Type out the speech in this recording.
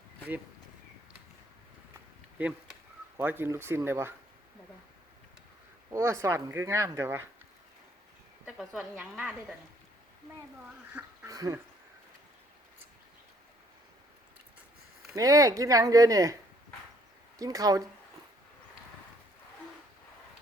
พิม พิม ขอกินลูกชิ้นได้ปะ ได้ โอ้สอนคืองามแต่ว่า แต่ก็ส่วนหยังมาได้ตอนนี้ แม่บอก นี่กินหยังเยอะนี่ กินข้าว